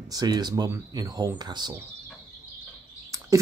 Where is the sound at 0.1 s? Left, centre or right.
Right.